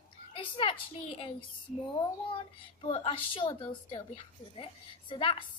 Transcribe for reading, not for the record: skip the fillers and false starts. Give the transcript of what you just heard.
This is actually a small one, but I'm sure they'll still be happy with it. So that's